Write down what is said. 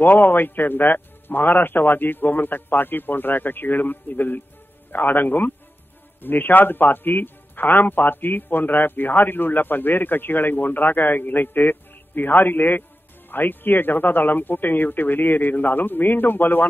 கோவாவைச் சேர்ந்த மகாராஷ்டிரவாதி கோமந்தக் பார்ட்டி போன்ற கட்சிகளும் இதில் அடங்கும். நிஷாத் பார்ட்டி, ஹாம் பார்ட்டி போன்ற பீகாரில் உள்ள பல்வேறு கட்சிகளை ஒன்றாக இணைத்து பீகாரிலே ஐக்கிய ஜனதா தளம் கூட்டணியை விட்டு வெளியேறி இருந்தாலும் மீண்டும் வலுவான